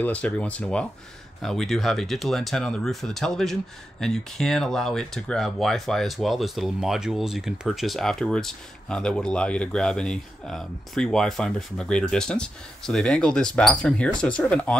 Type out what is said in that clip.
Playlist every once in a while. We do have a digital antenna on the roof for the television, and you can allow it to grab Wi-Fi as well. There's little modules you can purchase afterwards that would allow you to grab any free Wi-Fi from a greater distance. So they've angled this bathroom here, so it's sort of an